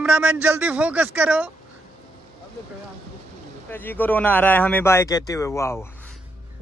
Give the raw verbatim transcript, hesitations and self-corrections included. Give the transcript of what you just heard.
Cameraman जल्दी focus करो। जी को रोना आ रहा है हमें बाय कहते हुए। वाह।